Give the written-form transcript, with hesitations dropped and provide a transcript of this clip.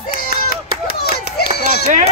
Sam! Come on, Sam!